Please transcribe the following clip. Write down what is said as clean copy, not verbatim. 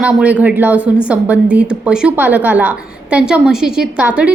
मुळे घडला असून संबंधित पशुपालकाला त्यांच्या म्हशीची तातडीने.